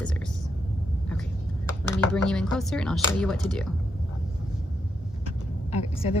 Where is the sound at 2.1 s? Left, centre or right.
Centre.